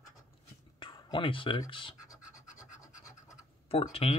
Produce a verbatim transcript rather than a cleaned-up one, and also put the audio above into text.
twenty-six, fourteen.